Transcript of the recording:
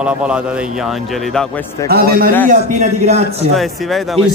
La volata degli angeli da queste corde. Ave Maria, piena di grazia. Si vede. Il